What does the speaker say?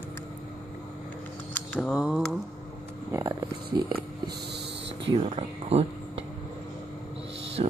So yeah, let's see this QR code. So.